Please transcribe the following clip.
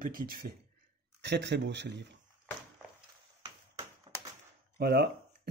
Petite fée. Très très beau ce livre. Voilà.